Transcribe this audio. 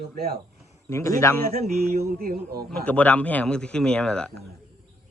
จบแล้ว นี่มันก็สิดำ ท่านดีอยู่ที่มันออก มันก็บ่ดำแห้งมันก็สิคือแม่มันนั่นล่ะ นั่นน่ะ